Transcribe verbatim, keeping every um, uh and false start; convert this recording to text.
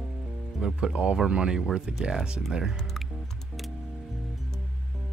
I'm gonna put all of our money worth of gas in there.